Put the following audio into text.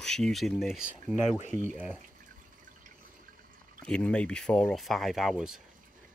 Using this, no heater, in maybe 4 or 5 hours.